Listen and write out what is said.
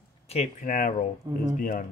Cape Canaveral is beyond.